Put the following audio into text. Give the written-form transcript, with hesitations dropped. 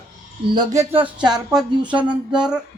लगेचच 4-5 दिवसानंतर.